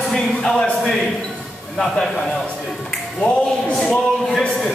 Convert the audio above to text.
Means LSD, and not that kind of LSD. Long, slow distance.